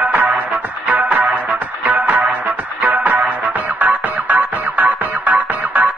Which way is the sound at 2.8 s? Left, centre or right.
Right.